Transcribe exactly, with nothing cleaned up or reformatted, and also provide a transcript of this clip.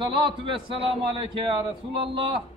Salatu ve selamu aleyke ya Resulallah.